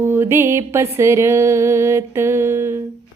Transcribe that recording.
दे पसरत.